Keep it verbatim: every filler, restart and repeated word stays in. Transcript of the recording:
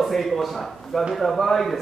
成功者が出た場合です。